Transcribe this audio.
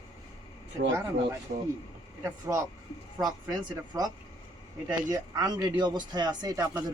Frock, frock, frock. এটা frock, frock friends, এটা frock. এটা এই যে আনরেডি অবস্থায় আছে, এটা আপনাদের।